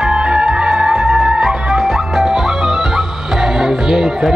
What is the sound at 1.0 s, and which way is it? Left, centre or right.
Music, centre.